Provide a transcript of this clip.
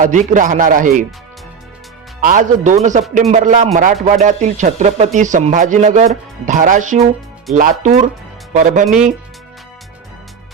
अधिक राहणार आहे. आज 2 सप्टेंबरला मराठवाड्यातील छत्रपती संभाजीनगर, धाराशिव, लातूर, परभणी.